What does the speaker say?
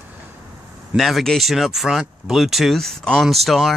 Navigation up front, Bluetooth, OnStar.